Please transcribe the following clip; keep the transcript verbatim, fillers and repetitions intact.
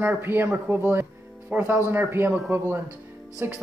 R P M equivalent, four thousand R P M equivalent, six